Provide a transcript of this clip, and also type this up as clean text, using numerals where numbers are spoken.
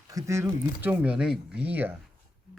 그대로 이쪽 면의 위야.